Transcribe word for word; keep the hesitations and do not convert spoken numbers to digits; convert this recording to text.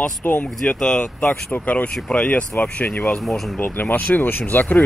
Мостом где-то так, что, короче, проезд вообще невозможен был для машин. В общем, закрыли.